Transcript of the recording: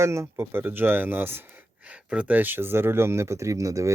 Попереджає нас про те, що за рулем не потрібно дивитися.